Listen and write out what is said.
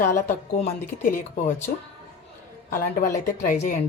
చాలా తక్కువ మందికి తెలియకపోవచ్చు. అలాంటి వాళ్ళైతే ట్రై చేయండి.